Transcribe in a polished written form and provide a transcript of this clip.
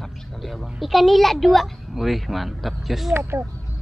Mantap sekali abang. Ikan nila dua. Wih, mantap, Jus. Iya tuh.